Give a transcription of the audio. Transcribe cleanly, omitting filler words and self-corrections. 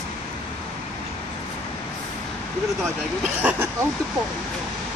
You're gonna die, Jacob. Hold the bottom.